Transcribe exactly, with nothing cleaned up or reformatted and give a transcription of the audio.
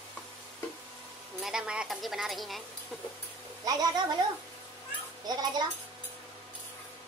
Madam माया सब्जी बना रही हैं। लाइट जला दो भलू, इधर का लाइट जलाओ।